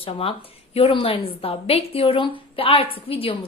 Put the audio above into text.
Yorumlarınızı da bekliyorum ve artık videomuzu